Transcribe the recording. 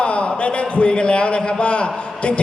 ได้นั่งคุยกันแล้วนะครับว่าจริง